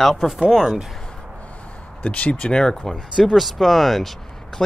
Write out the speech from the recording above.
Outperformed the cheap generic one. SuperSponge.